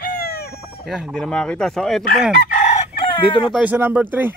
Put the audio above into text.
Yeah, hindi na makita. So eto pa yan. Dito na tayo sa number 3.